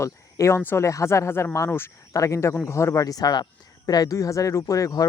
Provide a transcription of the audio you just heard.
এই অঞ্চলে হাজার হাজার মানুষ তারা কিন্তু এখন ঘর বাড়ি ছাড়া, প্রায় 2000-এর উপরে ঘর।